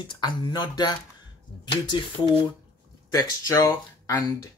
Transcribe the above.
Another beautiful texture and